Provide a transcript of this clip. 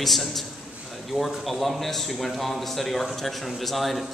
Recent York alumnus who went on to study architecture and design at